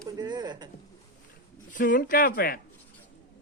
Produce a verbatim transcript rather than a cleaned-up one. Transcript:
เด้อ ศูนย์เก้าแปด